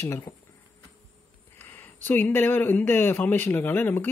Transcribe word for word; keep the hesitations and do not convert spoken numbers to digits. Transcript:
இருக்கும். ஸோ இந்த லெவல் இந்த ஃபார்மேஷனில் இருக்கனால நமக்கு.